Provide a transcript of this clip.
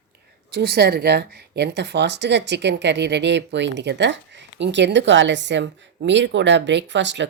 చూసారుగా ఎంత ఫాస్ట్గా chicken curry ready అయిపోయింది కదా. ఇంకెందుకు ఆలస్యం, మీరు కూడా బ్రేక్ఫాస్ట్లో.